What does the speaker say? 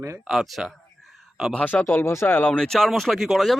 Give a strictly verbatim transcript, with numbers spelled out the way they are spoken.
আচ্ছা, আহ, ভাষা তলভাষা অ্যালাউ নেই। চার মশলা কি করা যাবে?